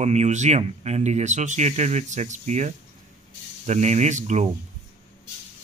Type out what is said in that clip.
A museum and is associated with Shakespeare. The name is Globe.